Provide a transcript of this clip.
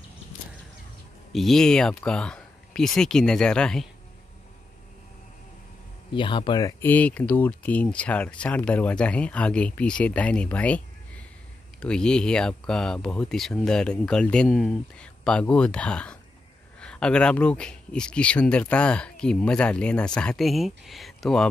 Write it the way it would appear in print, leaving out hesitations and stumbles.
ये आपका पीछे की नज़ारा है। यहाँ पर 1 2 3 4, 4 दरवाज़ा है, आगे पीछे दाहिने बाएं। तो ये है आपका बहुत ही सुंदर गोल्डन पागोडा। अगर आप लोग इसकी सुंदरता की मज़ा लेना चाहते हैं तो आप।